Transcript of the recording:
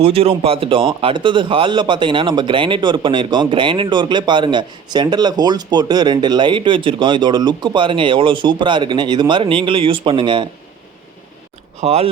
பூஜை ரூம் பார்த்துட்டோம். அடுத்தது ஹாலில் பார்த்தீங்கன்னா நம்ம கிரானைட் ஒர்க் பண்ணியிருக்கோம். கிரானைட் ஒர்க்லேயே பாருங்கள், சென்டரில் ஹோல்ஸ் போட்டு 2 லைட் வச்சுருக்கோம். இதோட லுக்கு பாருங்கள் எவ்வளோ சூப்பராக இருக்குன்னு. இது மாதிரி நீங்களும் யூஸ் பண்ணுங்கள். ஹால்.